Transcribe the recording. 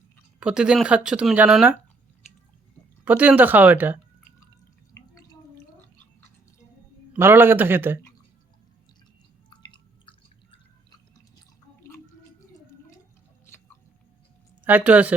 প্রতিদিন খাচ্ছ তুমি জানো না? প্রতিদিন তো খাও এটা, ভালো লাগে তো খেতে। এই তো আছে।